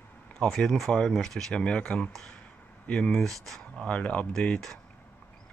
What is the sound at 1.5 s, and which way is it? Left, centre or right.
Speech, left.